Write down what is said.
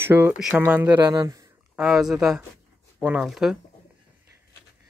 Şu şamandıranın ağzı da 16.